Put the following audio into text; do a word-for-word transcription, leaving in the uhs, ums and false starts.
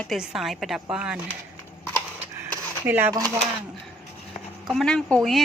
ตื่นสายประดับบ้าน เวลาว่างๆ ก็มานั่งปลูกอย่างเงี้ย